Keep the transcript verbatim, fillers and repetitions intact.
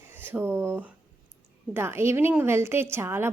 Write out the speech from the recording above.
So the evening వెళ్తే చాలా.